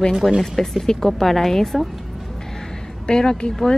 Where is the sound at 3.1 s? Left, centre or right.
Left.